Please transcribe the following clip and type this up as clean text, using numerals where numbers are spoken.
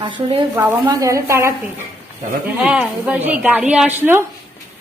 আসলে বাবা মা গেলে তারাপীঠ। হ্যাঁ, এবার সেই গাড়ি আসলো।